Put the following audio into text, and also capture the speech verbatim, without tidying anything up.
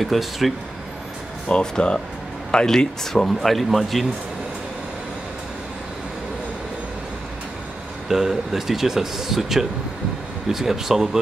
Strip of the eyelids from eyelid margin. The, the stitches are sutured using absorbable.